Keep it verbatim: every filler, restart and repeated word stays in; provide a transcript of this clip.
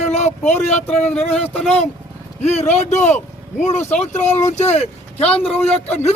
పోరు యాత్ర నిర్వహిస్తున్నాం. ఈ రోడ్డు మూడు సంవత్సరాల నుంచి కేంద్రం యొక్క నిధులు.